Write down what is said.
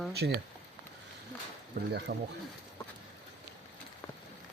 Чи ні? Бляха муха.